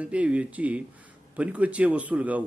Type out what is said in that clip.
అంటే ఇవి వచ్చి పనికొచ్చే వస్తువులు కావు.